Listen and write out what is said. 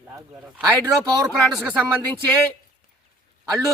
Hydro power ప్లాంట్స్కి సంబంధించి అల్లూరు.